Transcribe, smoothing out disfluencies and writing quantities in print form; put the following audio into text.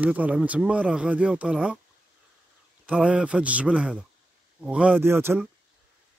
اللي طالع من تما راه غادية وطالعه، طالعه في هاد الجبل هذا وغاديه.